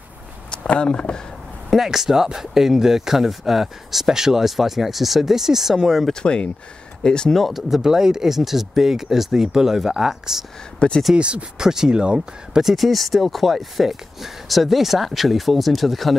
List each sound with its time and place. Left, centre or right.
0.7 s speech: left
1.9 s speech: centre
6.1 s speech: left
7.3 s speech: centre
7.8 s speech: centre
10.8 s speech: left
11.1 s speech: right
11.6 s speech: centre
12.6 s speech: centre